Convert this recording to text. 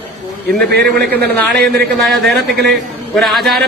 ഇന്ന് പേര് വിളിക്കുന്നുണ്ട്, നാളെ എന്നിരിക്കുന്ന ദേനത്തിക്കല് ഒരു ആചാര.